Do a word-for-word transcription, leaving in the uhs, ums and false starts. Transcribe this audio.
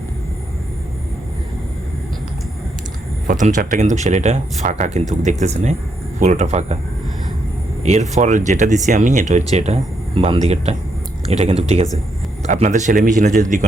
প্রথম চারটা কিন্তু সেলাইটা ফাঁকা, কিন্তু দেখতেছেন পুরোটা ফাঁকা। এরপর যেটা দিছি আমি এটা হচ্ছে এটা বাম দিকেরটা, এটা কিন্তু ঠিক আছে। আপনাদের সেলাই মেশিনে যদি।